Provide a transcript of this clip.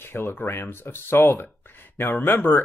kilograms of solvent. Now remember,